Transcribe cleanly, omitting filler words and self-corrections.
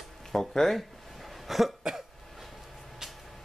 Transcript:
Okay?